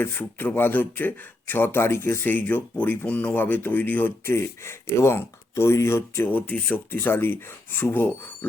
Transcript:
সূত্রপাত হচ্ছে। 6 তারিখে সেই যোগ পরিপূর্ণভাবে তৈরি হচ্ছে এবং তৈরি হচ্ছে অতি শক্তিশালী শুভ।